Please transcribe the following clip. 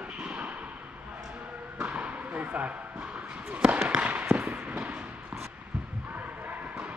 8-5.